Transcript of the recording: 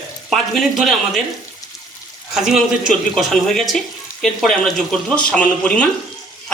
5 minute ধরে আমাদের খাসি মাংসের চর্বি কষানো হয়ে গেছে। এরপরে আমরা যোগ করে দেবো সামান্য পরিমাণ।